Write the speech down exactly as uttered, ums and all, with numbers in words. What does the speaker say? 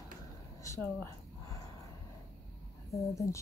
So uh, the